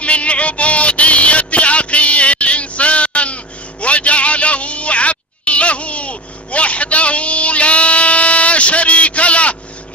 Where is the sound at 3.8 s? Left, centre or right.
Left.